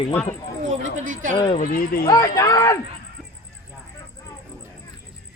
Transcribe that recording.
โอ้วันนี้เป็นดีจัง เออวันนี้ดี เฮ้ยจาน